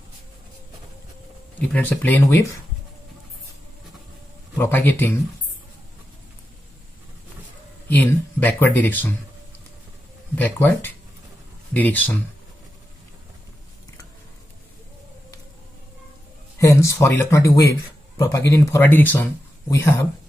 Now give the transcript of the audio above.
Represents a plane wave propagating in backward direction. Backward direction. Hence, for electromagnetic wave propagating in forward direction, we have